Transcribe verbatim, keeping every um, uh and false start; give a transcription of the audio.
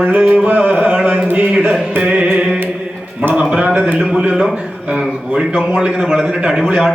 വളഞ്ഞിടട്ടെ. നമ്മളെ തമ്പുരാന്റെ നെല്ലും പുല്ലുമെല്ലാം കോഴിക്കമ്മോളിൽ ഇങ്ങനെ വളഞ്ഞിട്ട് അടിപൊളി.